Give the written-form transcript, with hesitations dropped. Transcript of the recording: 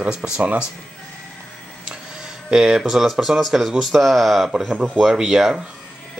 Otras personas. Pues a las personas que les gusta, por ejemplo, jugar billar.